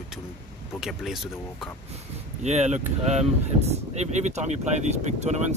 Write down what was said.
To book a place to the World Cup? Yeah, look, it's every time you play these big tournaments,